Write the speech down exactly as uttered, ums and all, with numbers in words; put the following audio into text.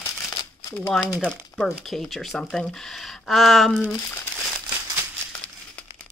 line the bird cage or something. Um,